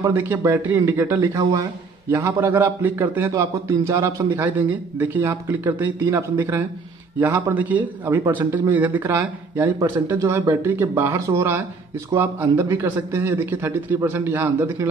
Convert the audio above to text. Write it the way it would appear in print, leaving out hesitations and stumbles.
पर देखिए battery indicator लिखा हुआ है, यहाँ पर अगर आप क्लिक करते हैं तो आपको 3-4 ऑप्शन दिखाई देंगे। देखिए यहाँ पर क्लिक करते ही 3 ऑप्शन दिख रहे हैं। यहाँ पर देखिए अभी परसेंटेज में इधर दिख रहा है, यानी परसेंटेज जो है बैटरी के बाहर से हो रहा है। इसको आप अंदर भी कर सकते हैं। ये देखिए 33% यहाँ अंदर दिखने।